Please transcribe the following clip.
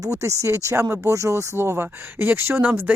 Бути сіячами Божого Слова. І якщо нам здається,